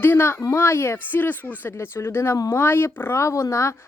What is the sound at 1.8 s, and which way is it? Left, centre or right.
Speech, left.